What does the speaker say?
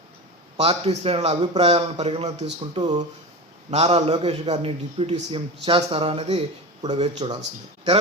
Party శ్రేణుల అభిప్రాయాలను పరిగణలోకి తీసుకుంటూ నారా లోకేష్ గారిని డిప్యూటీ సీఎం చేస్తారా అనేది ఇప్పుడు వేచి చూడాల్సింది.